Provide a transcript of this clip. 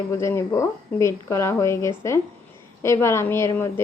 বুঝে নেব বিট করা হয়ে গেছে। এবার আমি এর মধ্যে